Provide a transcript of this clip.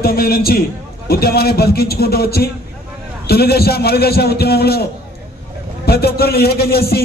9 నుంచి ఉద్యమాన్ని బతికించుకుంటూ వచ్చి తొలిదశ మలిదశ ఉద్యమంలో ప్రతి ఒక్కరిని ఏకం చేసి.